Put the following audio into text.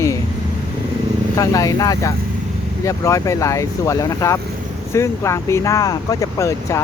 ข้างในน่าจะ เรียบร้อยไปหลายส่วนแล้วนะครับ ซึ่งกลางปีหน้าก็จะเปิดใช้